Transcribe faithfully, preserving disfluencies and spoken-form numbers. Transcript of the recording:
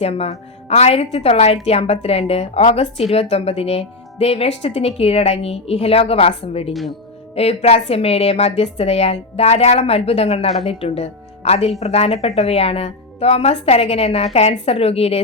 അമ്മ ആയിരത്തി തൊള്ളായിരത്തി അമ്പത്തിരണ്ട് ഓഗസ്റ്റ് ഇരുപത്തൊമ്പതിന് ദൈവേഷ്ടത്തിന് കീഴടങ്ങി ഇഹലോകവാസം വെടിഞ്ഞു. എവുപ്രാസ്യമ്മയുടെ മധ്യസ്ഥതയാൽ ധാരാളം അത്ഭുതങ്ങൾ നടന്നിട്ടുണ്ട്. അതിൽ പ്രധാനപ്പെട്ടവയാണ് തോമസ് തരകൻ എന്ന ക്യാൻസർ രോഗിയുടെ.